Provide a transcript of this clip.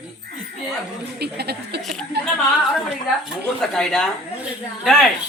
என்னம்மா வர மாட்டேங்கிறா? முகூர்த்த காய்டா. டேய்.